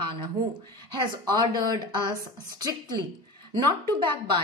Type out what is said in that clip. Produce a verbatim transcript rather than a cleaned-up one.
Has ordered us strictly not to backbite.